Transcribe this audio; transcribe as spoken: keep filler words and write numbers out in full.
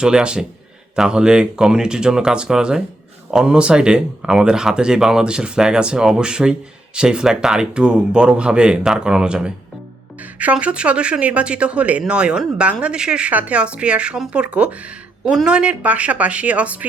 চলে আসে, তাহলে কমিউনিটির জন্য কাজ করা যায়। অন্য সাইডে আমাদের হাতে যে বাংলাদেশের ফ্ল্যাগ আছে, অবশ্যই সেই ফ্ল্যাগটা আরেকটু বড়োভাবে দাঁড় করানো যাবে। সংসদ সদস্য নির্বাচিত হলে নয়ন বাংলাদেশের সাথে অস্ট্রিয়ার সম্পর্ক উন্নয়নের পাশাপাশি অস্ট্রিয়া।